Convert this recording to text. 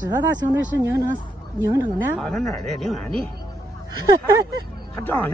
知道他兄弟是宁城的。啊，他哪儿的？临安的。他长。